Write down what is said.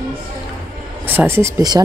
C'est assez spécial.